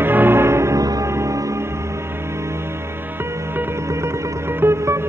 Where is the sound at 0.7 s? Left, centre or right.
Right.